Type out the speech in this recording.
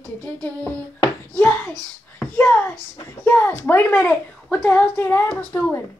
Yes! Yes! Yes! Wait a minute! What the hell's the animals doing?